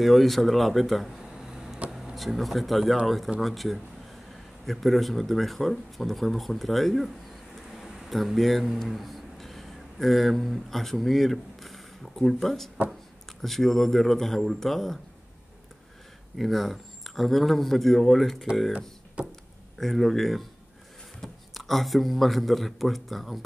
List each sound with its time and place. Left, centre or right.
0.0 s speech: centre
7.7 s a sound: centre
8.4 s a man's voice: centre
16.3 s speech: centre
18.7 s speech: centre
19.8 s speech: centre